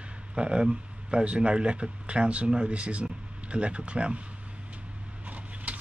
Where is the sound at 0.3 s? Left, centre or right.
Right.